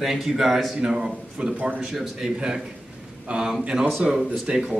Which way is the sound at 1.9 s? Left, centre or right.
Centre.